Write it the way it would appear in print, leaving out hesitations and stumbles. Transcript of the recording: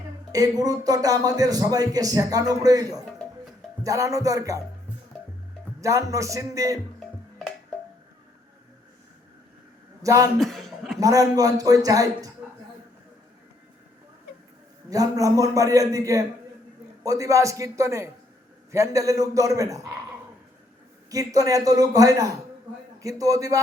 এই গুরুত্বটা আমাদের সবাইকে শেখানো প্রয়োজন, জানানো দরকার। যান নরসিংদী, যান নারায়ণগঞ্জ ওই সাইড, যান ব্রাহ্মণবাড়িয়ার দিকে, অধিবাস কীর্তনে প্যান্ডেলে লোক ধরবে না, কীর্তনে এত লোক হয় না, কিন্তু অধিবাস।